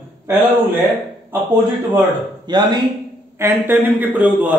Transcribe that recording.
पहला रूल है opposite word यानी एंटोनिम के प्रयोग द्वारा।